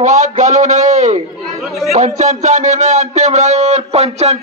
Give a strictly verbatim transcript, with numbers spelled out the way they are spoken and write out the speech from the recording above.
वाद घालू नये. पंचांचा निर्णय अंतिम राहील. पंचांचा.